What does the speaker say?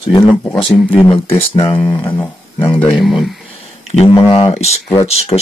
So yan lang po kasimple mag-test ng diamond. Yung mga scratch.